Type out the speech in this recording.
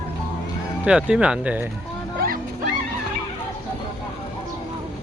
뚜야, 뛰면 안 돼.